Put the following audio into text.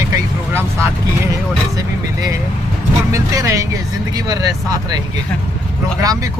कई प्रोग्राम साथ किए हैं और ऐसे भी मिले हैं और मिलते रहेंगे, जिंदगी भर साथ रहेंगे। प्रोग्राम भी।